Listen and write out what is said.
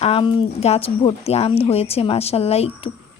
আম গাছ ভর্তি আম হয়েছে মাশাআল্লাহ। একটু।